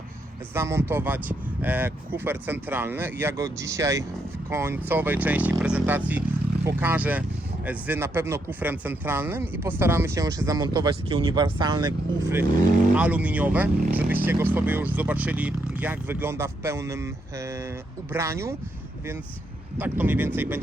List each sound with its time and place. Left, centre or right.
0.5 s speech: centre
19.8 s speech: centre